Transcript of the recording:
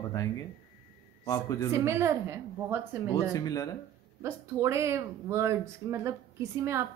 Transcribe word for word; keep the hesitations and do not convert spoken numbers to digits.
बताएंगे वो आपको जरूर। सिमिलर है, बहुत सिमिलर, बहुत सिमिलर है, बस थोड़े वर्ड्स, मतलब किसी में आप।